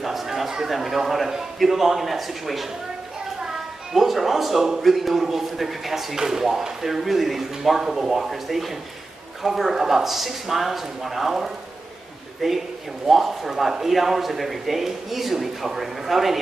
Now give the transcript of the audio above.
Us and us with them. We know how to get along in that situation. Wolves are also really notable for their capacity to walk. They're really these remarkable walkers. They can cover about 6 miles in 1 hour. They can walk for about 8 hours of every day, easily covering without any